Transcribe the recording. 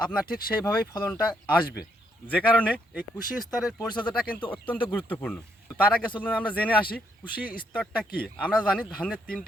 আপনার ঠিক সেইভাবেই ফলনটা আসবে। যে কারণে এই কুশি স্তরের পরিচর্যাটা কিন্তু অত্যন্ত গুরুত্বপূর্ণ। তার আগে চলুন আমরা জেনে আসি কুশি স্তরটা কি। আমরা জানি ধানের তিনটে